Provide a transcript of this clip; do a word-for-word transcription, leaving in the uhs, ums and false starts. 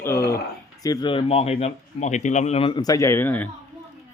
เออซีดเลยมองเห็นมองเห็นถึงลำลำลำไส้ใหญ่เลยนะเนี่ย